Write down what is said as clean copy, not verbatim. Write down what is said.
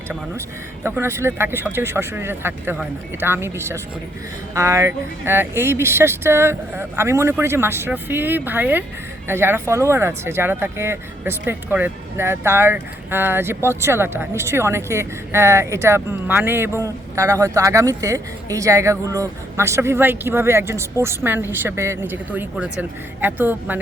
একটা মানুষ, তখন আসলে তাকে সব জায়গায় সশরীরে থাকতে হয় না, এটা আমি বিশ্বাস করি। আর এই বিশ্বাসটা আমি মনে করি যে মাশরাফি ভাইয়ের যারা ফলোয়ার আছে, যারা তাকে রেসপেক্ট করে, তার যে পথ চলাটা নিশ্চয়ই অনেকে এটা মানে এবং তারা হয়তো আগামীতে এই জায়গাগুলো মাশরাফি ভাই কিভাবে একজন স্পোর্টসম্যান হিসেবে নিজেকে তৈরি করেছেন, এত মানে।